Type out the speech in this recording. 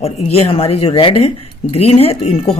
और ये हमारे जो रेड है, ग्रीन है, तो इनको।